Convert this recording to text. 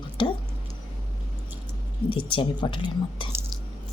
দিচ্ছি আমি পটলের মধ্যে।